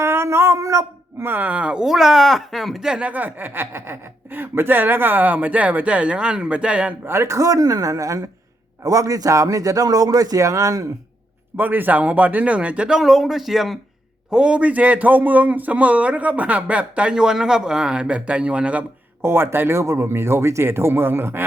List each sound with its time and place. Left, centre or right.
0.0 s a sound: right
1.2 s speech: right; by 3.1 s centre
3.1 s a man's voice: right
7.0 s a man's voice: right
11.5 s a man's voice: right
13.0 s speech: centre
14.3 s a man's voice: centre
19.2 s a man's voice: right